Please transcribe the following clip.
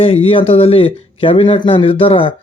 ಈ ಹಂತದಲ್ಲಿ ಕ್ಯಾಬಿನೆಟ್ನ ನಿರ್ಧಾರ.